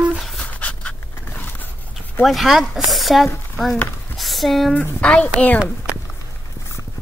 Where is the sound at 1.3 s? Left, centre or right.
Left.